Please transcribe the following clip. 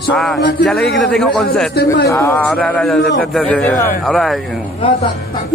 Ah, sekejap lagi kita tengok konsert. Alright. Alright. Tak.